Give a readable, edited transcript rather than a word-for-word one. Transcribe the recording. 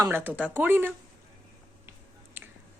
আমরা তো তা করি না।